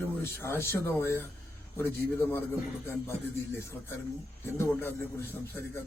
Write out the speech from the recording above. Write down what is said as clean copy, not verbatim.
ഒരു ശാശ്വതമായ ഒരു ജീവിതമാർഗം കൊടുക്കാൻ ബാധ്യതയില്ലേ സർക്കാരിന്? എന്തുകൊണ്ടാണ് അതിനെക്കുറിച്ച് സംസാരിക്കാത്തത്?